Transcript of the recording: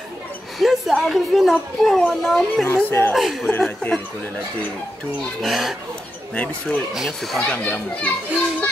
Nasa arrive na point wana. Kolela te, kolela te. Tout vraiment, nayebi so nyonso epa Nzambe ya moke.